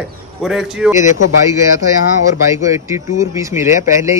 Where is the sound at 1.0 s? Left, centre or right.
Left.